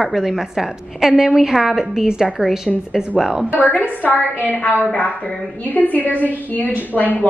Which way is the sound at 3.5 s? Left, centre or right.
Left.